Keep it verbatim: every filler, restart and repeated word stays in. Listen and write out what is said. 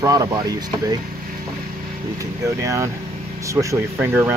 Throttle body used to be. You can go down, swish your finger around.